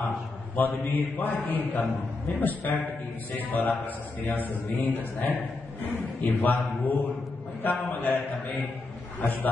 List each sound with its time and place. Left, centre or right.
0.6 s a man's voice: left